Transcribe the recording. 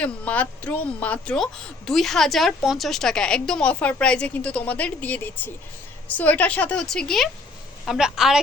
মাত্র মাত্র 2050 টাকা, একদম অফার প্রাইজে কিন্তু তোমাদের দিয়ে দিচ্ছি। সো এটার সাথে হচ্ছে গিয়ে আমরা আর